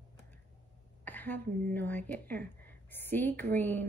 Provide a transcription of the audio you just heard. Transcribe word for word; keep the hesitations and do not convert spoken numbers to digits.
I have no idea. Sea green.